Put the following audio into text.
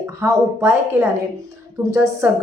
हा उपाय केल्याने तुमच्या.